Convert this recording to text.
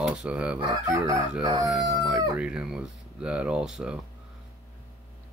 Also have a pure Zell hen. I might breed him with that also.